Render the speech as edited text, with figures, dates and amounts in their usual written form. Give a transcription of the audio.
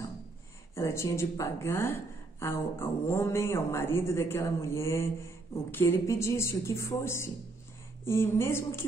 Ela tinha de pagar ao homem, ao marido daquela mulher, o que ele pedisse, o que fosse. E mesmo que